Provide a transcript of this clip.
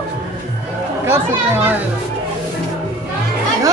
कर सकते हैं।